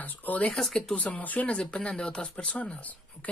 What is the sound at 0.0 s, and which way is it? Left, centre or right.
Speech, left.